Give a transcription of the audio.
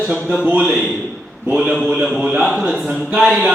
शब्द बोले, बोल बोल बोलातून झंकारीला.